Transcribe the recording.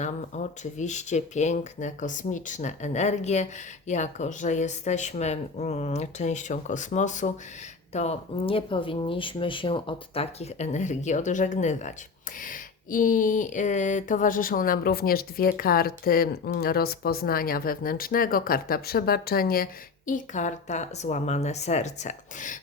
Nam oczywiście piękne, kosmiczne energie, jako że jesteśmy częścią kosmosu, to nie powinniśmy się od takich energii odżegnywać. I towarzyszą nam również dwie karty rozpoznania wewnętrznego, karta przebaczenie i karta złamane serce.